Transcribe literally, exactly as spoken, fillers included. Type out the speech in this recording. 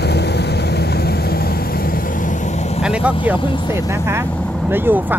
อันนี้ก็เกี่ยวเพิ่งเสร็จนะคะแล้วอยู่ฝั่ง